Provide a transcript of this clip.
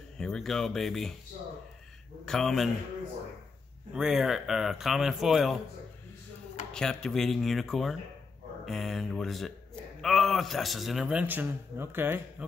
Here we go, baby. Common, rare, common foil. Captivating Unicorn. And what is it? Oh, Thassa's Intervention. Okay.